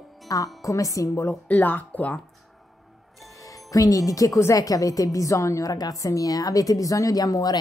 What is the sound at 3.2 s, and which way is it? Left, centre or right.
Speech, left.